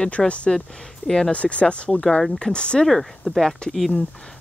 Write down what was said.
Interested in a successful garden, consider the Back to Eden.